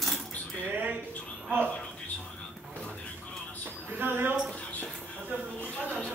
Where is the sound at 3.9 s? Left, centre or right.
Right.